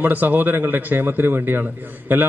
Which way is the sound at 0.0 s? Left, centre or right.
Right.